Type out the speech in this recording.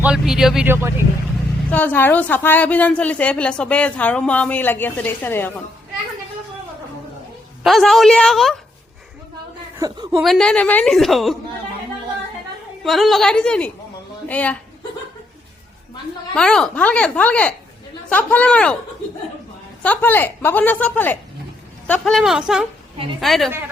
অকল video video কৈ থাকিলে। তো ঝাৰু চাফাই অভিযান চলিছে এইফালে, চবেই ঝাৰু মৰা মাৰি লাগি আছে, দেখিছে নাই এখন? তই ঝাৰু উলিয়া আকৌ। হোমেন দাই নেমাৰি নি ঝাৰু? মানুহ লগাই দিছে নি? এয়া মাৰো ভালকে ভালকে, চবফালে মাৰো, চবফালে বাপন না, চবফালে চবফালে মাৰো। চাওঁ এইটো।